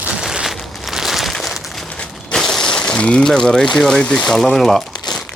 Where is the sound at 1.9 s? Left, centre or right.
Left.